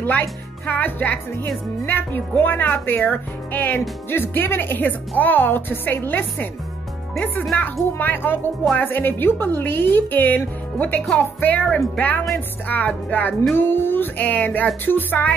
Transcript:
Like Taj Jackson, his nephew, going out there and just giving it his all to say, listen, this is not who my uncle was. And if you believe in what they call fair and balanced news and two sides.